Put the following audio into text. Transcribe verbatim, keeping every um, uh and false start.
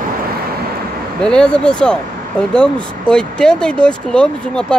Beleza, pessoal? Andamos oitenta e dois quilômetros, uma